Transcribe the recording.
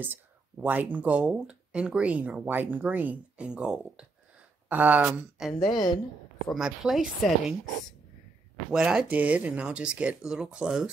White and gold and green, or white and green and gold. And then for my place settings, what I did, and I'll just get a little close.